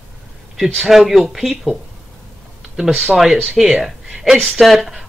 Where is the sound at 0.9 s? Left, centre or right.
Centre.